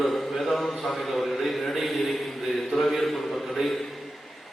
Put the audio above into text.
வேதானந்த சுவாமிகள் அவர்களை, மேடையில் இருக்கின்ற துறவியர் பெருமக்களை.